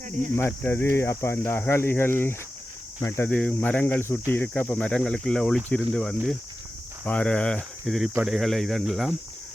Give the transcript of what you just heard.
மற்றது அப்போ அந்த அகழிகள், மற்றது மரங்கள் சுற்றி இருக்க, அப்போ மரங்களுக்குள்ளே ஒளிச்சிருந்து வந்து வார எதிரிப்படைகளை இதெல்லாம்.